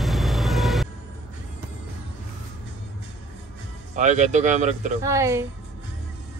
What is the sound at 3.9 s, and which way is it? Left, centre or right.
Speech, centre.